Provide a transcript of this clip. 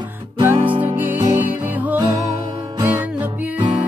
Plans to give you hope in the future.